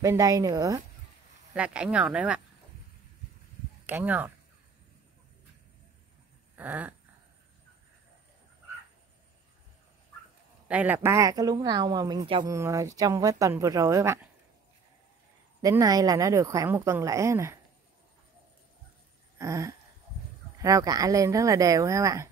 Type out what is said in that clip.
Bên đây nữa là cải ngọt đấy các bạn. Cải ngọt. Đó. Đây là ba cái luống rau mà mình trồng trong cái tuần vừa rồi các bạn. Đến nay là nó được khoảng một tuần lễ nè. Rau cải lên rất là đều ha các bạn.